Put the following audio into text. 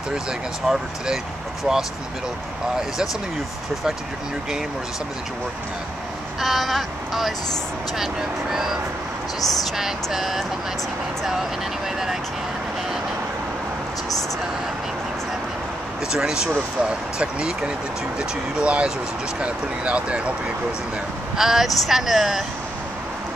Thursday against Harvard today, across to the middle. Is that something you've perfected in your game, or is it something that you're working at? I'm always just trying to improve, just trying to help my teammates out in any way that I can, and just make things happen. Is there any sort of technique that you utilize, or is it just kind of putting it out there and hoping it goes in there? Just kind of